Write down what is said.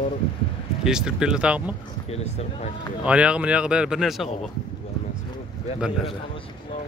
Kelishtirib beriladi tag'inmi? Kelishtirib qaytib beradi. Oyog'i, buniyog'i bari bir narsa bu. Bir narsa.